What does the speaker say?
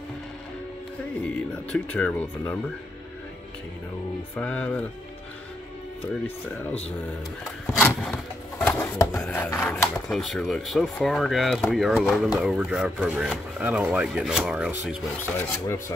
Hey, not too terrible of a number. 1805 out of 30,000. Pull that out of there and have a closer look. So far, guys, we are loving the Overdrive program. I don't like getting on RLC's website. The website.